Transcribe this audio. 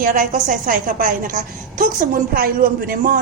อะไรก็ใส่ใส่เข้าไปนะคะ ทุกสมุนไพรรวมอยู่ในหม้อ